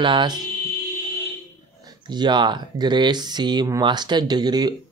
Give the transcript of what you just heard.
Class या grade C master degree.